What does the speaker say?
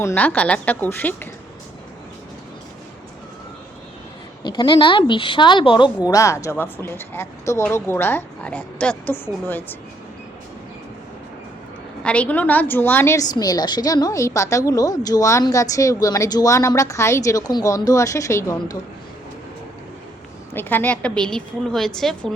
না কালারটা কৌশিক। এখানে না বিশাল বড় গোড়া জবা ফুলের, এত বড় গোড়া আর এত এত ফুল হয়েছে। আর এগুলো না জোয়ানের স্মেল আসে জানো, এই পাতাগুলো জোয়ান গাছে, মানে জোয়ান আমরা খাই যেরকম গন্ধ আসে সেই গন্ধ। এখানে একটা বেলি ফুল হয়েছে, ফুল।